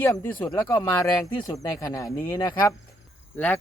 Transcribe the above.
ยี่ยมที่สุดแล้วก็มาแรงที่สุดในขณะนี้นะครับ และ